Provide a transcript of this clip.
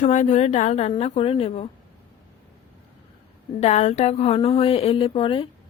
সময় ধরে ডাল রান্না করে নেব। ডালটা ঘন হয়ে এলে পরে।